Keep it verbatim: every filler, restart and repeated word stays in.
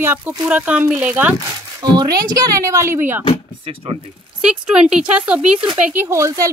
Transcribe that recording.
आपको पूरा काम मिलेगा। और रेंज क्या रहने वाली भैया? Six twenty. Six twenty, छह सौ बीस रुपए की होलसेल।